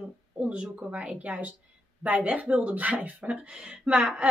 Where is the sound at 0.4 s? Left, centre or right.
Centre.